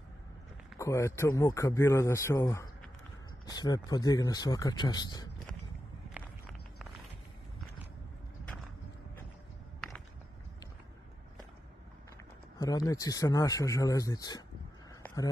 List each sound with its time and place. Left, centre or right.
0.7 s a man's voice: centre
6.1 s walk: centre
9.8 s walk: centre
12.5 s a man's voice: centre
15.0 s a sound: centre